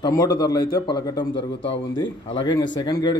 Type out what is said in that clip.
Tomato ధరలు అయితే పలకటం జరుగుతూ ఉంది. అలాగే ఇంకా సెకండ్ గ్రేడ్.